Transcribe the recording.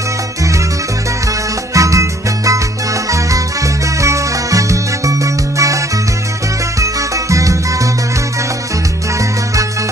(no speech)